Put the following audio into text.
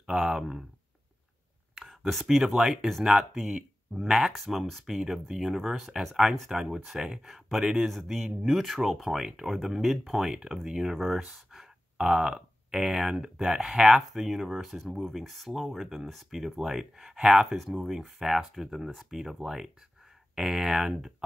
The speed of light is not the maximum speed of the universe, as Einstein would say, but it is the neutral point or the midpoint of the universe, and that half the universe is moving slower than the speed of light, half is moving faster than the speed of light. And